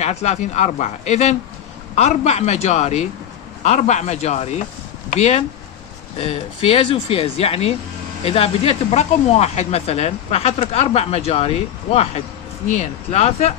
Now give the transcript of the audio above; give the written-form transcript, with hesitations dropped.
على 30 4. إذا أربع مجاري، أربع مجاري بين phase و phase. يعني إذا بديت برقم 1 مثلا راح أترك أربع مجاري، 1 2 3.